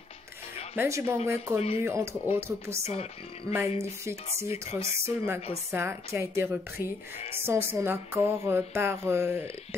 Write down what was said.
Manu Dibango est connu entre autres pour son magnifique titre Soul Makossa qui a été repris sans son accord par